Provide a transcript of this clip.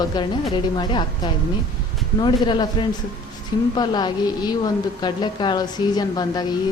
ಒಗ್ಗರಣೆ ರೆಡಿ ಮಾಡಿ ಹಾಕ್ತಾಯಿದ್ದೀನಿ. ನೋಡಿದ್ರಲ್ಲ ಫ್ರೆಂಡ್ಸ್, ಸಿಂಪಲ್ಲಾಗಿ ಈ ಒಂದು ಕಡಲೆಕಾಳು ಸೀಸನ್ ಬಂದಾಗ ಈ.